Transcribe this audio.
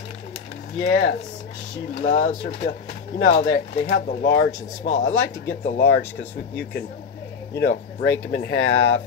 Yes, she loves her pill. You know, they have the large and small. I like to get the large because you can, you know, break them in half.